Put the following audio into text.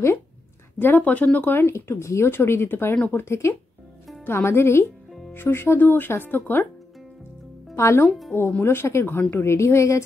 যারা পছন্দ করেন একটু ঘিও ছড়িয়ে দিতে পারেন ওপর থেকে। তো আমাদের এই সুস্বাদু ও স্বাস্থ্যকর পালং ও মূলো শাকের ঘন্ট রেডি হয়ে গেছে।